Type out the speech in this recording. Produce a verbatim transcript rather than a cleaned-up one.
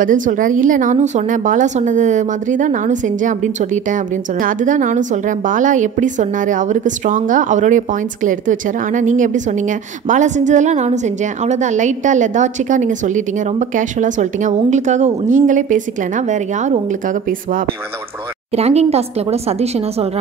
பதில் சொல்கிறாரு, இல்லை நானும் சொன்னேன், பாலா சொன்னது மாதிரி தான் நானும் செஞ்சேன் அப்படின்னு சொல்லிட்டேன் அப்படின்னு சொல்கிறேன். அதுதான் நானும் சொல்கிறேன், பாலா எப்படி சொன்னார், அவருக்கு ஸ்ட்ராங்காக அவருடைய பாயிண்ட்ஸ்களை எடுத்து வச்சார். ஆனால் நீங்கள் எப்படி சொன்னீங்க, பாலா செஞ்சதெல்லாம் நானும் செஞ்சேன், அவ்வளோதான், லைட்டாக லெதார்ஜிக்காக நீங்கள் சொல்லிட்டீங்க, ரொம்ப கேஷுவலாக சொல்லிட்டீங்க. உங்களுக்காக நீங்களே பேசிக்கலன்னா வேறு யார் உங்களுக்காக பேசுவா? ரேங்கிங் டாஸ்கில் கூட சதீஷ் என்ன சொல்கிறான்.